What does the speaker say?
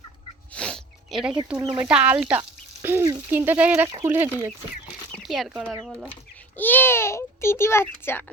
এটাকে তুললাম, এটা আলটা, কিন্তু এটা খুলে দিয়েছে, কি আর করার বলো। ইয়ে তিতি বাচ্চা।